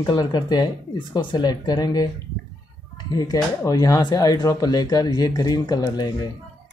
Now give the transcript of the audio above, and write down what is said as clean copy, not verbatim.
Colour करते हैं, इसको सेलेक्ट करेंगे, ठीक है, और यहाँ से आई ड्रॉपर लेकर ये ग्रीन कलर लेंगे।